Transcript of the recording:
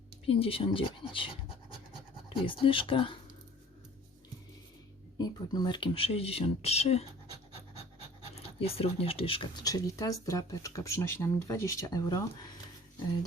59. Tu jest dyszka. I pod numerkiem 63 jest również dyszka, czyli ta zdrapeczka przynosi nam 20 euro.